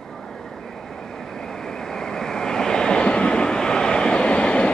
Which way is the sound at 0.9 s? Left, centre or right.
Centre.